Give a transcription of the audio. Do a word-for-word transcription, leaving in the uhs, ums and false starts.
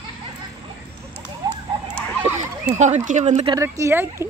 आंखें बंद कर रखी है।